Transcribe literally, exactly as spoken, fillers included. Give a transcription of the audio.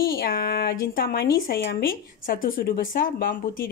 Uh, jintan manis saya ambil satu sudu besar, bawang putih.